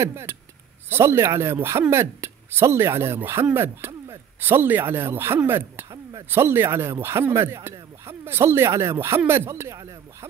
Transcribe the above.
صل على محمد، صل على محمد، صل على محمد، صل على محمد، صل على محمد.